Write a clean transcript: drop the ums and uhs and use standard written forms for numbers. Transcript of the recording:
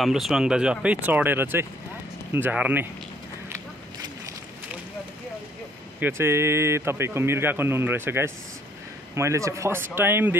हाम्रो सुवाङ दाजु आफै चढेर चाहिँ झार्ने। यो चाहिँ तपाईँको मृगको नुन रहेछ गाइस। मैले चाहिँ फर्स्ट टाइम।